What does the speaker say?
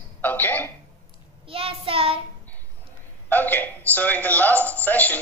Okay? Yes, sir. Okay, so in the last session,